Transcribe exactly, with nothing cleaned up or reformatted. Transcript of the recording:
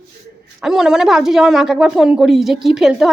আমি মনে মনে ভাবছি যে আমার মাকে একবার ফোন করি যে কী ফেলতে হয়।